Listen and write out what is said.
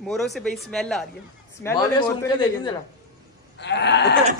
मोरों से भाई स्मेल आ रही है, स्मेल वाले मोर तो नहीं देखें जरा।